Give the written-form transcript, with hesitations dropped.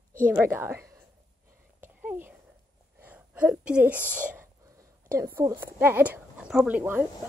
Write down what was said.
Here we go. Okay. Hope this I don't fall off the bed. I probably won't, but.